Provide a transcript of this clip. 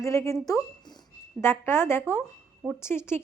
দিলে কিন্তু দাগটা দেখো উঠছে ঠিক।